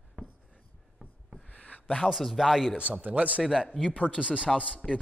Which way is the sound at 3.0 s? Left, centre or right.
Right.